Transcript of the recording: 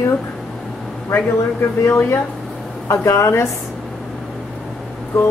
Regular Grevillea, Agonis,